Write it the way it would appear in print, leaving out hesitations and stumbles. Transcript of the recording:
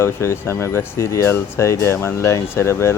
হয়ে গেছে। আমি একবার সিরিয়াল সাইডে মানে লাইন সাইডে বের।